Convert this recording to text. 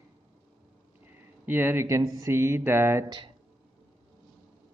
Here you can see that.